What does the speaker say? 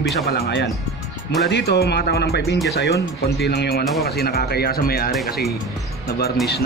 Umpisa pa lang, ayan. Mula dito, mga tao ng 5 inches, ayun, konti lang yung ano ko kasi nakakahiya sa may-ari kasi na-varnish na.